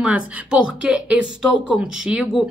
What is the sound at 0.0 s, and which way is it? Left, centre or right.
Speech, centre.